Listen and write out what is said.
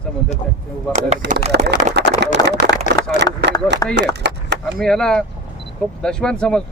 मंदिर त्या ठिकाणी उभारलेलं गेलेलं आहे. त्यामुळं साधी सुधी गोष्ट नाही आहे आणि मी ह्याला खूप नशिबवान समजतो.